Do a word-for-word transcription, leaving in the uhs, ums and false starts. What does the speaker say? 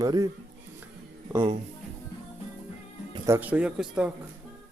Фонарі. О. Так що якось так.